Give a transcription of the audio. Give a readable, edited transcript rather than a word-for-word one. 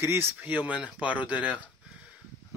Крісп є в мене пару дерев.